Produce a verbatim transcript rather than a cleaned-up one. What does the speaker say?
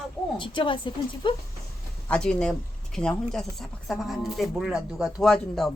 하고. 직접 하세요, 편집을? 아직 내가 그냥 혼자서 사박사박 하는데 몰라, 누가 도와준다고.